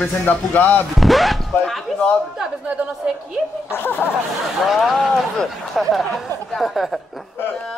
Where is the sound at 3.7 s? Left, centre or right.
Left.